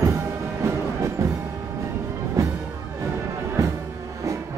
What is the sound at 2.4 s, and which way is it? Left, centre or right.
Music, right.